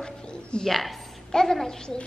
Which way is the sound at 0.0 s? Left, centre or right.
Left.